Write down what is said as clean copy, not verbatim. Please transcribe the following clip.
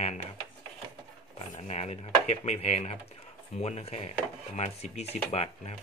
านนะครับ ปั่นหนาๆเลยนะครับเทปไม่แพงนะครับม้วนนึงแค่ประมาณ10-20 บาทนะครับ